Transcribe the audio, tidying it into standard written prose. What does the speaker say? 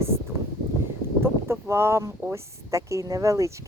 Тобто вам ось такий невеличкий.